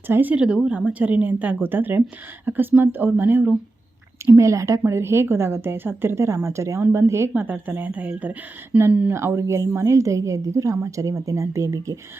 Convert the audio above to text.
ಸಾಯಿಸಿರೋದು ರಾಮಾಚಾರಿನೇ ಅಂತ ಗೊತ್ತಾದರೆ, ಅಕಸ್ಮಾತ್ ಅವ್ರ ಮನೆಯವರು ಮೇಲೆ ಅಟ್ಯಾಕ್ ಮಾಡಿದರೆ ಹೇಗೆ ಗೊತ್ತಾಗುತ್ತೆ? ಸತ್ತಿರೋದೇ ರಾಮಾಚಾರಿ, ಅವ್ನು ಬಂದು ಹೇಗೆ ಮಾತಾಡ್ತಾನೆ ಅಂತ ಹೇಳ್ತಾರೆ. ನನ್ನ ಅವ್ರಿಗೆ ಅಲ್ಲಿ ಮನೇಲಿ ಧೈರ್ಯ ಇದ್ದಿದ್ದು ರಾಮಾಚಾರಿ ಮತ್ತು ನನ್ನ ಬೇಬಿಗೆ.